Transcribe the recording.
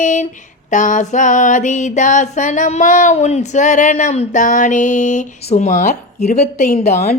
தாசாதி தாசனம்மா உன் சரணம் தானே. சுமார் 25 ஆண்டு.